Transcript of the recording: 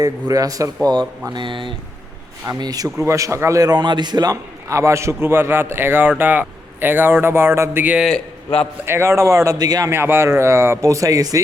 ঘুরে আসার পর মানে আমি শুক্রবার সকালে রওনা দিছিলাম, আবার শুক্রবার রাত 11টা 12টার দিকে, রাত 11টা 12টার দিকে আমি আবার পৌঁছাই গেছি।